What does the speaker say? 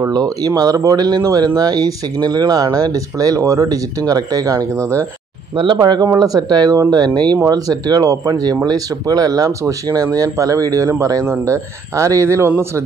ഉള്ളൂ. ഈ മദർ ബോർഡിൽ നിന്ന് വരുന്ന ഈ സിഗ്നലുകളാണ് ഡിസ്പ്ലേയിൽ ഓരോ ഡിജിറ്റും കറക്റ്റായി കാണിക്കുന്നത്. നല്ല പഴക്കമുള്ള സെറ്റായതുകൊണ്ട് തന്നെ ഈ മോഡൽ സെറ്റുകൾ ഓപ്പൺ ചെയ്യുമ്പോൾ ഈ സ്ട്രിപ്പുകളെല്ലാം സൂക്ഷിക്കണമെന്ന് ഞാൻ പല വീഡിയോയിലും പറയുന്നുണ്ട്. ആ രീതിയിൽ ഒന്ന്.